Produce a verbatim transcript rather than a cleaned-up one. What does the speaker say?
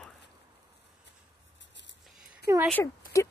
Anyway, I should do.